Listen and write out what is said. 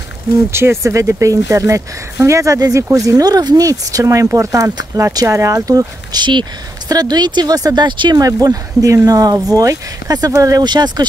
Ce se vede pe internet. În viața de zi cu zi, nu râvniți, cel mai important, la ce are altul, ci străduiți-vă să dați cei mai bun din voi ca să vă reușească.